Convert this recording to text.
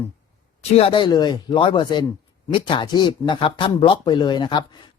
เชื่อได้เลย100%มิจฉาชีพนะครับ ท่านบล็อกไปเลยนะครับ